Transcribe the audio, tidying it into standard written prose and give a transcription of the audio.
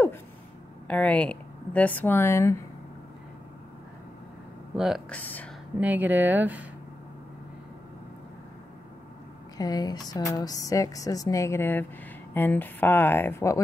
All right, this one looks negative. Okay, so 6 is negative and 5. What